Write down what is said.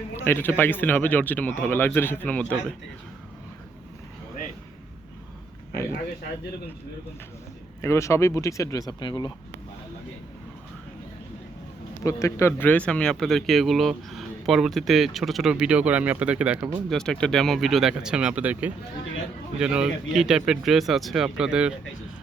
এটা হচ্ছে পাকিস্তানি হবে, জর্জেটের মধ্যে হবে, লাক্সারি শিফনের মধ্যে হবে। এগুলো সবই বুটিক্সের ড্রেস আপনি এগুলো প্রত্যেকটা ড্রেস আমি আপনাদেরকে এগুলো পরবর্তীতে ছোট ছোট ভিডিও করে আমি আপনাদেরকে দেখাবো। জাস্ট একটা ডেমো ভিডিও দেখাচ্ছি আমি আপনাদেরকে, যেন কী টাইপের ড্রেস আছে আপনাদের।